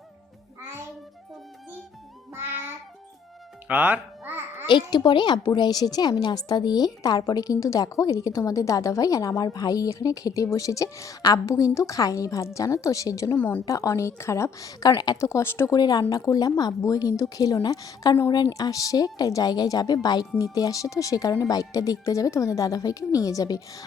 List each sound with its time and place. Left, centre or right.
3.7 s babbling: right
4.6 s speech: left
6.2 s a woman's voice: left
13.3 s speech: left
13.7 s a woman's voice: left
14.2 s a woman's voice: left
14.6 s a woman's voice: left
15.2 s speech: left
15.7 s a woman's voice: left
18.3 s a woman's voice: left
20.4 s a woman's voice: left